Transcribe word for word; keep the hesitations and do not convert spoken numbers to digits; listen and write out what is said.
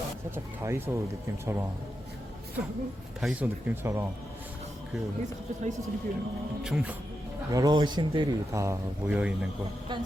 살짝 다이소 느낌처럼 다이소 느낌처럼 그 여기서 갑자기 다이소 소리 왜 나와? 종 여러 신들이 다 모여 있는 곳. 약간.